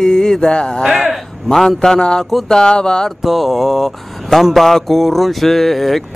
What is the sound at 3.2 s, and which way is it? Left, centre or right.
Speech, centre.